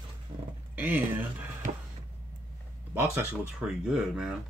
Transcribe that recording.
And the box actually looks pretty good, man.